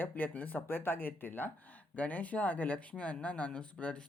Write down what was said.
ಪ್ಲೇಟ್ನಲ್ಲಿ ಸಪ್ರೇಟಾಗಿ ಇಟ್ಟಿಲ್ಲ. ಗಣೇಶ ಹಾಗೆ ಲಕ್ಷ್ಮಿಯನ್ನು ನಾನು.